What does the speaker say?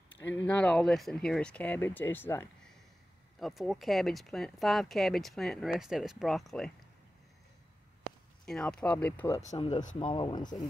And not all this in here is cabbage. There's like a 4 cabbage plant, 5 cabbage plant, and the rest of it's broccoli. And I'll probably pull up some of those smaller ones and